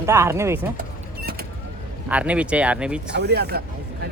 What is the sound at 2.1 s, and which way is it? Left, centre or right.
Speech, centre.